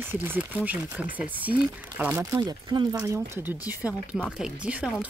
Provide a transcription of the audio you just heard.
C'est des éponges comme celle-ci. Alors maintenant, il y a plein de variantes de différentes marques avec différentes